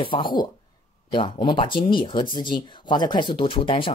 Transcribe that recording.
发货，对吧？我们把精力和资金花在快速多出单上。